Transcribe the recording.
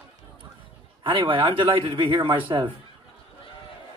Anyway, I'm delighted to be here myself.